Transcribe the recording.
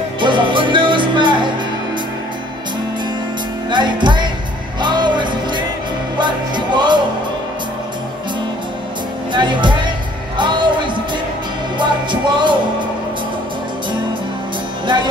Was a footloose man. Now you can't always get what you want. Now you can't always get what you want. Now you